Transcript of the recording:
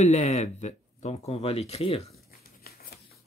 Lève. Donc on va l'écrire.